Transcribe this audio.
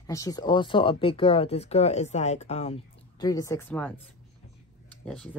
And she's also a big girl. This girl is like 3 to 6 months. Yeah, she's a